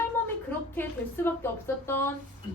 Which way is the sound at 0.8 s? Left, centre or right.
Centre.